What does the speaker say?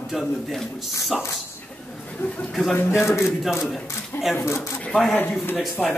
Done with them, which sucks. Because I'm never going to be done with them, ever. If I had you for the next 5